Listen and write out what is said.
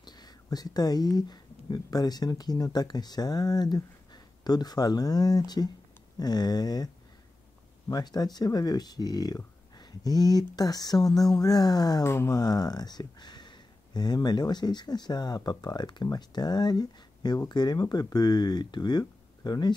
Você tá aí parecendo que não tá cansado, todo falante. É. Mais tarde você vai ver o tio. Eita, sonão bravo, Márcio. É melhor você descansar, papai, porque mais tarde eu vou querer meu pepeito, viu? Quero nem